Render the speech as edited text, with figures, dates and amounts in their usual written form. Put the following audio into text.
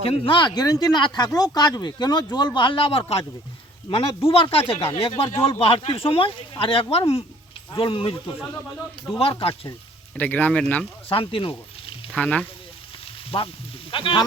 কিন্তু না, গ্যারেন্টি না থাকলেও কাটবে। কেন জল বাড়লে আবার কাটবে, মানে দুবার কাছে গান, একবার জল বাড়তির সময় আর একবার জল মৃত্যুর সময়, দুবার কাটছে। এটা গ্রামের নাম? শান্তিনগর। থানা? বা।